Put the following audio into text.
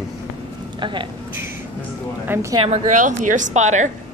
Okay. I'm camera girl, you're spotter.